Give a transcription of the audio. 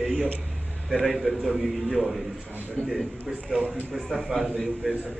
Io terrei per giorni migliori, diciamo, perché in questa fase io penso che